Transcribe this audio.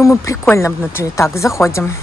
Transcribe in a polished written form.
Думаю, прикольно внутри. Так, заходим.